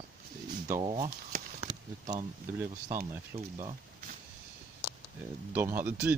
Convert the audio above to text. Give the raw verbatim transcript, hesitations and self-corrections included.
Idag, utan det blev att stanna i Floda. De hade tydligen